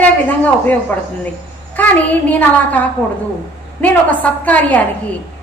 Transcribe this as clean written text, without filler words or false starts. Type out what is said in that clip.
విధంగా ఉపయోగపడుతుంది. కానీ నేను అలా కాకూడదు. నేను ఒక సత్కార్యానికి.